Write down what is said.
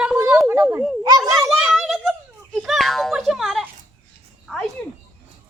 બોલાવો ફટાફટ. એ બોલા, ઈકણ આવવું પડશે મારે. આવી ગયું.